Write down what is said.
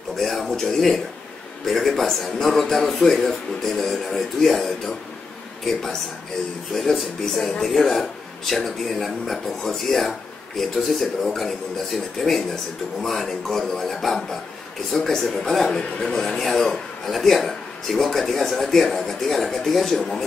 Porque daba mucho dinero. Pero ¿qué pasa? Al no rotar los suelos, ustedes lo deben haber estudiado esto, ¿qué pasa? El suelo se empieza a deteriorar, ya no tiene la misma esponjosidad y entonces se provocan inundaciones tremendas en Tucumán, en Córdoba, en La Pampa, que son casi irreparables porque hemos dañado a la tierra. Si vos castigás a la tierra, castigás, la castigás, llega un momento.